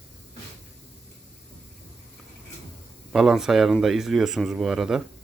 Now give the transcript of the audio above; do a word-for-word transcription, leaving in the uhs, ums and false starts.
Balans ayarını da izliyorsunuz bu arada.